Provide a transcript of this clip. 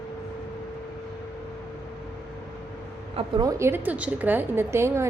அப்புறம் எடுத்து வச்சுருக்கிற இந்த தேங்காய்.